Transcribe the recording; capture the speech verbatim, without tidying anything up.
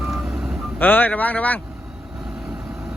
เฮ้ย ระวังระวัง